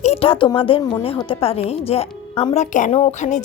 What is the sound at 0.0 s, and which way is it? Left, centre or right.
A woman's voice, left.